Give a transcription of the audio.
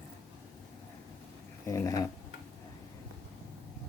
นี่นะฮะ